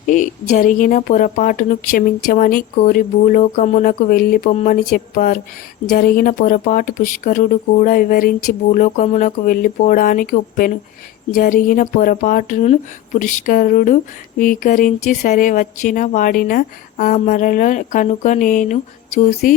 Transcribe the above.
జరిగిన పొరపాటును క్షమించమని కోరి భూలోకమునకు వెళ్ళిపొమ్మని చెప్పారు. జరిగిన పొరపాటు పుష్కరుడు కూడా వివరించి భూలోకమునకు వెళ్ళిపోవడానికి ఒప్పెను. జరిగిన పొరపాటును పుష్కరుడు స్వీకరించి సరే వచ్చిన వాడిన ఆ మరల కనుక నేను చూసి.